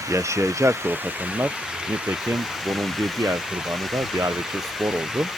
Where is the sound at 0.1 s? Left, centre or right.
Right.